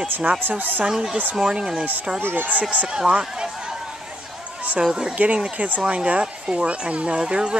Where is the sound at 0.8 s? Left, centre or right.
Centre.